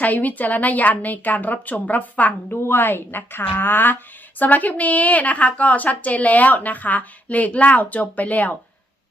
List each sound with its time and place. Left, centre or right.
0.0 s a woman's voice: left